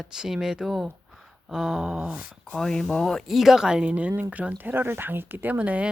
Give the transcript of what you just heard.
아침에도 거의 뭐 이가 갈리는 그런 테러를 당했기 때문에.